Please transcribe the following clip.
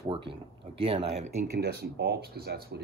Working. Again, I have incandescent bulbs because that's what